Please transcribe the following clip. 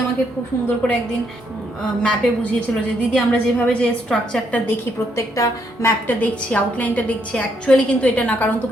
আমাকে খুব সুন্দর করে একদিন ম্যাপে বুঝিয়েছিল যে দিদি, আমরা যেভাবে যে স্ট্রাকচারটা দেখি, প্রত্যেকটা ম্যাপটা দেখছি, আউটলাইনটা দেখছি, অ্যাকচুয়ালি কিন্তু এটা না, কারণ তোকে।